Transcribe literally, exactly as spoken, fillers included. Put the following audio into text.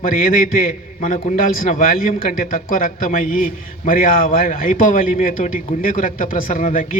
మరి ఏదైతే మనకు ఉండాల్సిన వాల్యూమ్ కంటే తక్కువ రక్తం అయ్యి మరి ఆ హైపోవాలీమియా తోటి గుండెకు రక్త ప్రసరణ తగ్గి.